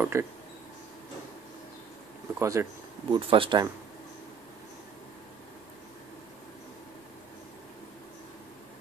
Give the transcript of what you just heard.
It because it boot first time.